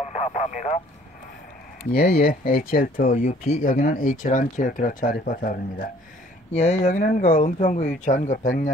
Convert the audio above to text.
파파입니다. 예, HL2UP, 여기는 H1 킬로킬로 찰리 포탑입니다. 예, 여기는 그 은평구에 위치한 그 백년.